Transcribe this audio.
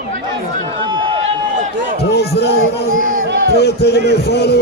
Pozdrav prijateljima i fanovima.